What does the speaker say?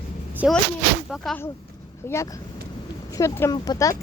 Сьогодні я вам покажу, як що треба питати.